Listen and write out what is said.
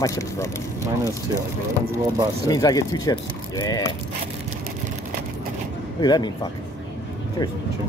My chip's broken. Mine is too. Mine's a little busted. It means I get 2 chips. Yeah. Look at that mean fuck. Cheers. Cheers.